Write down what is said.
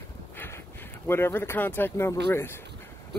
Whatever the contact number is.